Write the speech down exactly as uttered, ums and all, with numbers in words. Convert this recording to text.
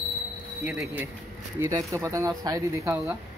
ये देखिए, ये टाइप का पतंग आप शायद ही देखा होगा।